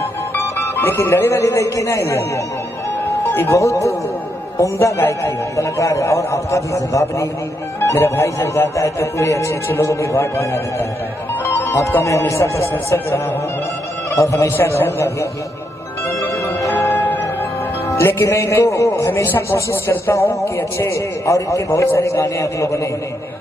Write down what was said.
लेकिन लड़े वाली लड़की नहीं है, ये बहुत उम्दा गायकी है, कलाकार है और आपका भी जवाब नहीं। मेरा भाई जब गाता है तो पूरे अच्छे अच्छे लोगों की बाट बना देता है। आपका मैं हमेशा प्रशंसक रहा हूँ और हमेशा रहूंगा भी। लेकिन मैं इनको हमेशा कोशिश करता हूँ कि अच्छे, और इनके बहुत सारे गाने आप लोगों ने।